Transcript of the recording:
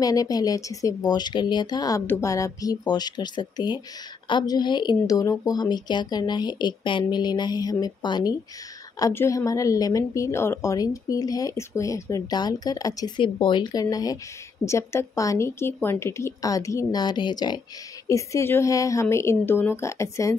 मैंने पहले अच्छे से वॉश कर लिया था, आप दोबारा भी वॉश कर सकते हैं। अब जो है इन दोनों को हमें क्या करना है, एक पैन में लेना है हमें पानी। अब जो है हमारा लेमन पील और ऑरेंज पील है, इसको इसमें डालकर अच्छे से बॉईल करना है जब तक पानी की क्वांटिटी आधी ना रह जाए। इससे जो है हमें इन दोनों का एसेंस।